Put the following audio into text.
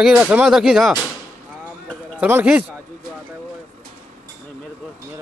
सलमान इधर खींच। हाँ सलमान खींच। काजू जो आता है वो नहीं, मेरे दोस्त मेरा।